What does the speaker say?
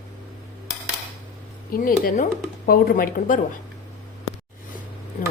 ಇನ್ನು ಇದನ್ನು ಪೌಡ್ರ್ ಮಾಡಿಕೊಂಡು ಬರುವ.